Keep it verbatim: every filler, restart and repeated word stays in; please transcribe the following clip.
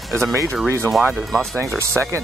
Is a major reason why the Mustangs are second.